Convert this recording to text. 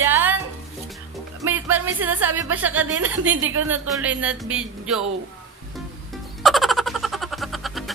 Yan! May sinasabi pa siya kanina, hindi ko natuloy na video.